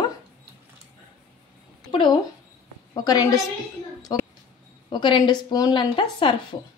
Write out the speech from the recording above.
ఇప్పుడు ఒక రెండు స్పూన్లంతా సర్ఫ్.